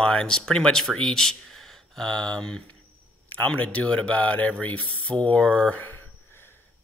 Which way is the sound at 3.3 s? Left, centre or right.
Left.